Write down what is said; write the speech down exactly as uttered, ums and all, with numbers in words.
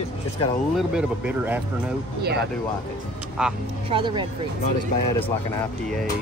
It's got a little bit of a bitter after note, Yeah. but I do like it. Ah. Try the red fruit. Not as bad as like an I P A.